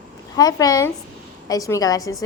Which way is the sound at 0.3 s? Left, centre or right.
Centre.